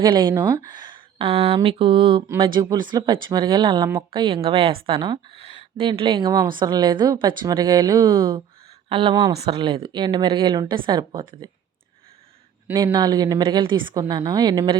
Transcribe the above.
వేయను. మీకు మజ్జిగ పులుసులో పచ్చిమిరకాయలు, అల్లం ముక్క, ఇంగవ వేస్తాను. దీంట్లో ఇంగవ అవసరం లేదు, పచ్చిమిరకాయలు అల్లం అవసరం లేదు, ఎండుమిరగాయలు ఉంటే సరిపోతుంది. నేను 4 ఎండుమిరగాయలు తీసుకున్నాను.